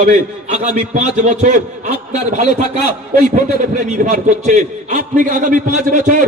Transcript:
হবে। আগামী 5 বছর আপনার ভালো থাকা ওই ভোটের উপরে নির্ভর করছে। আপনি আগামী 5 বছর।